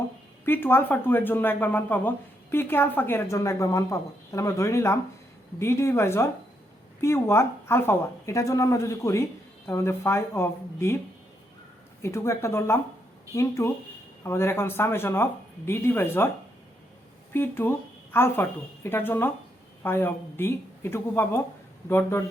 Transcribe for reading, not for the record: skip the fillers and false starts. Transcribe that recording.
P two alpha two এর জন্য একবার মান পাবো, P K alpha কে এর জন্য একবার মান পাবো। তাহলে আমরা ধরে নিলাম D divisor P one alpha one, এটার জন্য আমরা যদি করি, তার মধ্যে phi of D এটুকু একটা ধরলাম, ইন্টু আমাদের এখন summation of D divisor P two alpha two, এটার জন্য phi of D এটুকু পাবো, ডট ডট।